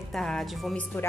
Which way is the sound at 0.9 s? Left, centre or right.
Left.